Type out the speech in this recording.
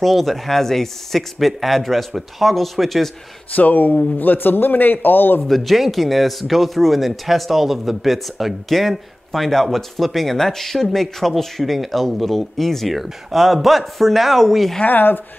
That has a 6-bit address with toggle switches. So let's eliminate all of the jankiness, go through and then test all of the bits again, find out what's flipping, and that should make troubleshooting a little easier. But for now, we have